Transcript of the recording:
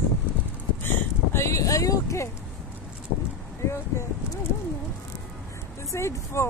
Are you okay? Are you okay? I don't know. You said 4.